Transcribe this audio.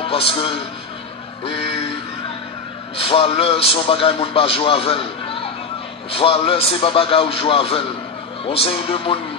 Paske valè se yon bagay moun pa jwe avè l. Valè se pa bagay ou jwe avè l. On seri de moun.